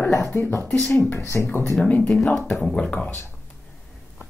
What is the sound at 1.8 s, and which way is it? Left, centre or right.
Speech, left.